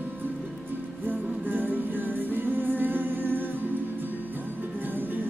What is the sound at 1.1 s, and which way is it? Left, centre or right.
Music, right.